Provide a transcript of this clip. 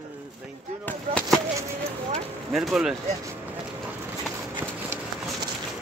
21. Miércoles.